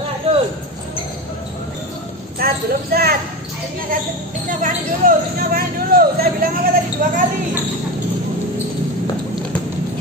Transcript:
Sat, belum Sat. Sticknya Fani dulu, sticknya Fani dulu. Saya bilang apa tadi dua kali.